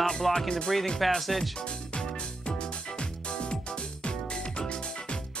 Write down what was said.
Not blocking the breathing passage.